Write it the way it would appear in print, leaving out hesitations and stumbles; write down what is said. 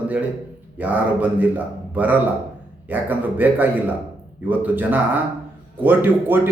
ಹೇಳಿ? ಯಾರು ಬಂದಿಲ್ಲ, ಬರಲ್ಲ. ಯಾಕಂದ್ರೆ ಬೇಕಾಗಿಲ್ಲ. ಇವತ್ತು ಜನ ಕೋಟಿ ಕೋಟಿ.